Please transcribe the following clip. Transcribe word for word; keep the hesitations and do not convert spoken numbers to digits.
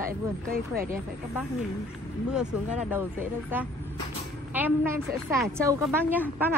Tại vườn cây khỏe đẹp vậy các bác nhìn mưa xuống cái là đầu rễ nó ra. Em hôm nay em sẽ xả trâu các bác nhá. Bác.